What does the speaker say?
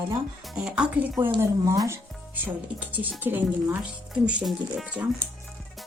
Akrilik boyalarım var. Şöyle iki çeşit iki rengim var. Gümüş rengiyle yapacağım.